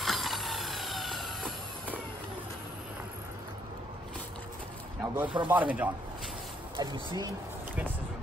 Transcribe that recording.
Now we'll go ahead and put our bottom hinge on. As you see, fences are